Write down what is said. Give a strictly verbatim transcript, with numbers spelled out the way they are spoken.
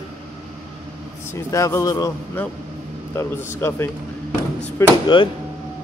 Seems to have a little, nope, thought it was a scuffing. It's pretty good.